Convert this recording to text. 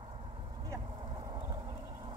بیا.